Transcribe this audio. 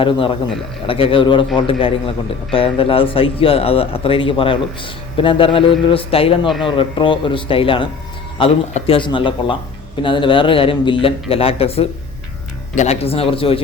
ആരും ഇറക്കുന്നില്ല. ഇടയ്ക്കൊക്കെ ഒരുപാട് ഫോൾട്ടും കാര്യങ്ങളൊക്കെ ഉണ്ട്. അപ്പോൾ എന്തായാലും അത് സഹിക്കുക, അത് അത്രേ എനിക്ക് പറയാനുള്ളൂ. പിന്നെ എന്തായിരുന്നാലും ഇതിന്റെ ഒരു സ്റ്റൈലെന്ന് പറഞ്ഞാൽ റെട്രോ ഒരു സ്റ്റൈലാണ്, അതും അത്യാവശ്യം നല്ല കൊള്ളാം. പിന്നെ അതിന്റെ വേറൊരു കാര്യം, വില്ലൻ ഗലാക്ടസിനെ കുറിച്ച് ചോദിച്ചു.